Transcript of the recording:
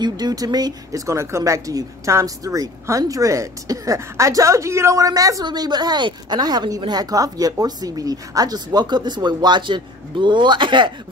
You do to me, it's going to come back to you times 300. I told you you don't want to mess with me, but hey, and I haven't even had coffee yet or CBD. I just woke up this way watching black.